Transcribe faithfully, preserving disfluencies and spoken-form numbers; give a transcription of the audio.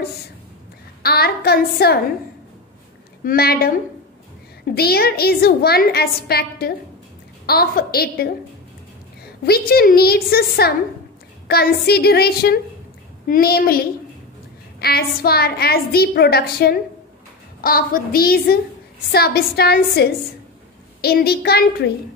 Are concerned, madam, there is one aspect of it which needs some consideration, namely, as far as the production of these substances in the country.